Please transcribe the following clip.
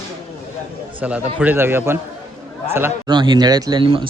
चला, आता पुढे जाऊया आपण. चला, हिंदळ्यातले आणि.